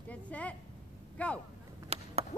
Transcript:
Get set, go.